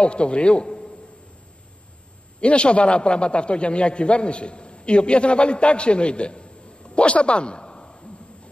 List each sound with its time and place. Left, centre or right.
0.0 s a man's voice: left
2.4 s a man's voice: left